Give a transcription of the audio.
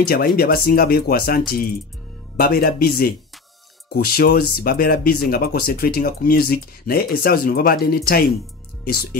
Nti abayimbi abasinga beekwasa nti babeera busy ku shows, babeera busy nga baconcentratinga ku music, naye essaawa zino babadde ne time.